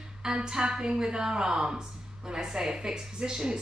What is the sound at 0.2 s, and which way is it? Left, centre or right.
A woman's voice, centre.